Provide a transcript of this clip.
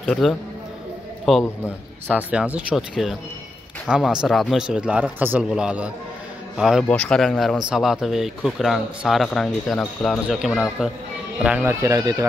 Turdi. Polni состояние четкий. Hammasi родной цвет lari qizil bo'ladi. Boshqa ranglar, салатовый, ko'k rang, sariq rang deydigan akalarimiz yoki bunaqa ranglar kerak deydigan.